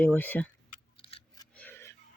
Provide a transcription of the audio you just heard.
Лося.